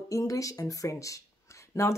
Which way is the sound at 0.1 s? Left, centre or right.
Left.